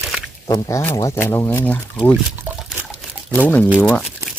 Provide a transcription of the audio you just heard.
Tôm cá quá trời luôn đó nha. Ui, lú này nhiều á.